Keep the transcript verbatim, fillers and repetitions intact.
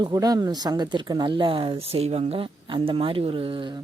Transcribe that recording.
கூட சங்கத்திற்கு நல்லா செய்வாங்க. அந்த மாதிரி ஒரு.